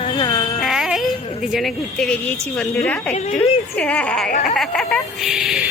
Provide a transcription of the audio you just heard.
এই দুজনে ঘুরতে বেরিয়েছি বন্ধুরা একটু। হ্যাঁ।